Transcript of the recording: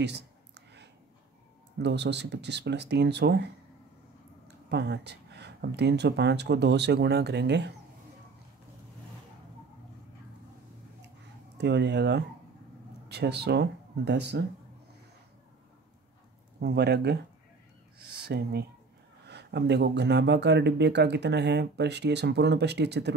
280 25 plus 305। अब 305 को 2 से गुणा करेंगे तो हो जाएगा 610 वर्ग सेमी। अब देखो घनाभाकार डिब्बे का कितना है पृष्ठीय, संपूर्ण पृष्ठीय क्षेत्र।